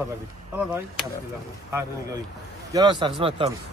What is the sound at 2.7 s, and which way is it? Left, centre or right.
Speech, centre.